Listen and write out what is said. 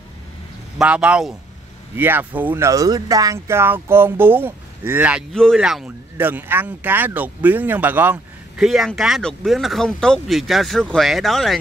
Bà bầu và phụ nữ đang cho con bú là vui lòng đừng ăn cá đột biến nha bà con. Khi ăn cá đột biến nó không tốt gì cho sức khỏe, đó là.